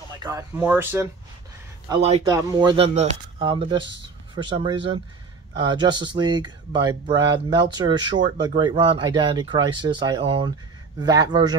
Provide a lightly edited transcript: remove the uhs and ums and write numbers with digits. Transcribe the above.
Oh my God, Morrison. I like that more than the Omnibus for some reason. Justice League by Brad Meltzer, short but great run. Identity Crisis, I own that version.